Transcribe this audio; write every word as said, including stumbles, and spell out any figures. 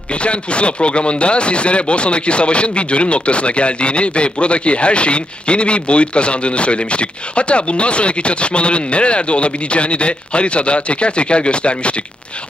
Geçen Pusula programında sizlere Bosna'daki savaşın bir dönüm noktasına geldiğini ve buradaki her şeyin yeni bir boyut kazandığını söylemiştik. Hatta bundan sonraki çatışmaların nerelerde olabileceğini de haritada teker teker göstermiştik.